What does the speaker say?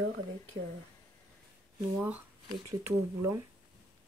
Avec noir, avec le tour blanc.